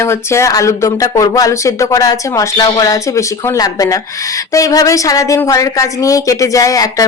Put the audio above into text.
হচ্ছে আলুর দমটা করব। আলু সেদ্ধ করা আছে, মশলাও করা আছে, বেশিক্ষণ লাগবে না। তো এইভাবেই সারাদিন ঘরের কাজ নিয়েই কেটে যায়। একটার